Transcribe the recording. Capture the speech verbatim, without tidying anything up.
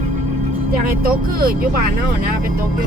อยากให้ตกคืออยู่บ้านเฮานะไปตกอยู่